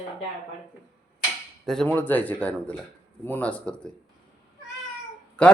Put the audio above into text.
डाळ पाडते. त्याच्यामुळेच जायचे काय नव्हतं त्याला, म्हणून असं करते. का?